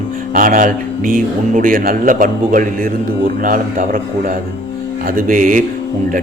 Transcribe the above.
ஆனால் நீ உன்னுடைய நல்ல பண்புகளிலிருந்து ஒரு நாளும் தவறக்கூடாது. அதுவே உன்.